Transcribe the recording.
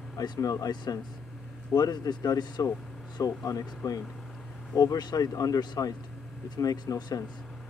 I smell, I sense. What is this that is so, so unexplained? Oversized, undersized, it makes no sense.